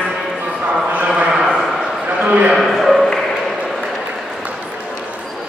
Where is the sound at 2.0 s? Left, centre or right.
Right.